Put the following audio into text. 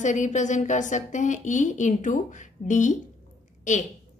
से रिप्रेजेंट कर सकते हैं E into D A.